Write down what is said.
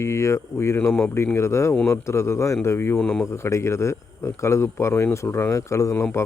உயிரினம் அப்படிங்கிறத உணர்த்துறது தான் இந்த வியூ நமக்கு கிடைக்கிறது. கழுகு பார்வைன்னு சொல்கிறாங்க. கழுகெல்லாம்.